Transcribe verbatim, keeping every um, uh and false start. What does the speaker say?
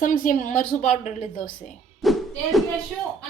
ચમચી મરચું પાવડર લીધો છે. તેલ લેશું.